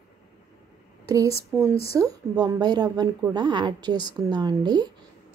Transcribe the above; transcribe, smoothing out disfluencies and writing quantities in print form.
3 spoons Bombay రవ్వను కూడా add చేసుకుందామండి.